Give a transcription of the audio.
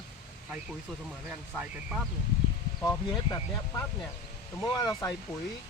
ใส่ปุ๋ยสูตรเสมอแล้วกันใส่ไปปั๊บเนี่ย พอ pH แบบเนี้ยปั๊บเนี่ยสมมติว่าเราใส่ปุ๋ย